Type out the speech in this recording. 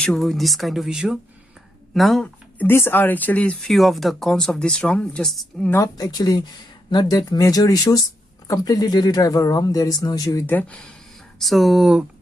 Issue with this kind of issue. Now these are actually few of the cons of this ROM, just not that major issues, completely daily driver ROM, there is no issue with that. So.